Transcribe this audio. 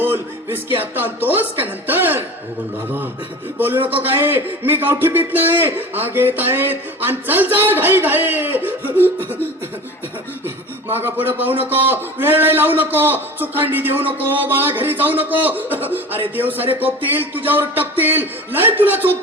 बोल, विस्की आता आणतोस का नंतर? हो, पण बाबा. बोलू नको काय, मी गावठी पित नाही. आग येत आहेत आणि चल जा घाई घाई. मागा पुढे पाहू नको, वेळ नाही लावू नको, चुखांडी देऊ नको, बाळा घरी जाऊ नको. अरे देव सारे कोपतील, तुझ्यावर टपतील, लय तुला चोप.